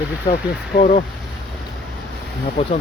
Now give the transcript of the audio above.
Będzie całkiem sporo. Na początku.